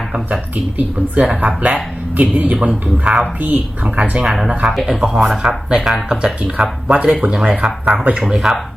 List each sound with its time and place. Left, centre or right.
0.8 s speech: right
2.1 s speech: right
2.6 s speech: right
3.4 s speech: right
4.3 s speech: centre